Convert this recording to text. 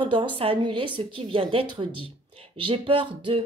Tendance à annuler ce qui vient d'être dit. J'ai peur de.